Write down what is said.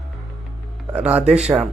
Radhe Shyam.